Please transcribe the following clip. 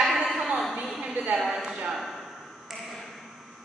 In the tunnel and beat him to that orange jump.